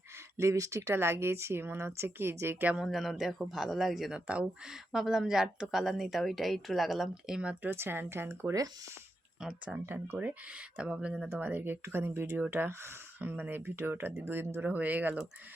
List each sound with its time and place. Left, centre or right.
0.3 s speech: right
0.9 s a woman's voice: right
2.7 s speech: centre
7.6 s speech: right
8.3 s a woman's voice: right
9.8 s a woman's voice: right
10.8 s speech: centre
11.3 s speech: right
14.6 s speech: right